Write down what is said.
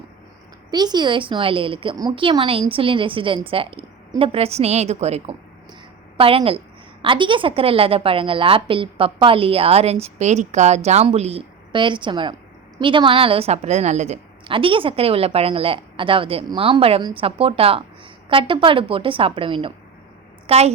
PCOS நோயாளிகளுக்கு முக்கியமான insulin ரெசிடென்ஸை இந்த பிரச்சனையை இது குறைக்கும். பழங்கள். அதிக சர்க்கரை இல்லாத பழங்கள் ஆப்பிள், பப்பாளி, ஆரஞ்சு, பேரிக்காய், ஜாம்புலி, பேரிச்சம்பழம் மிதமான அளவு சாப்பிட்றது நல்லது. அதிக சர்க்கரை உள்ள பழங்களை, அதாவது மாம்பழம், சப்போட்டா கட்டுப்பாடு போட்டு சாப்பிட வேண்டும். காய்கறி.